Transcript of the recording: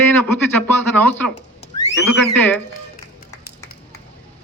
బుద్ధి చెప్పాల్సిన అవసరం. ఎందుకంటే.